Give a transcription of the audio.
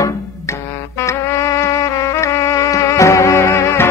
(no speech)